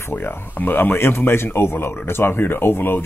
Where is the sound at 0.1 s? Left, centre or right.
Left.